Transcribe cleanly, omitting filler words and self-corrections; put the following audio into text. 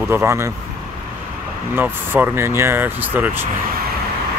Budowany no, w formie niehistorycznej.